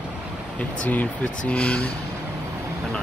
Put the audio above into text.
18, 15, and